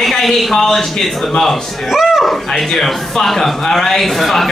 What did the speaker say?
I think I hate college kids the most, dude. Woo! I do. Fuck them, alright? Fuck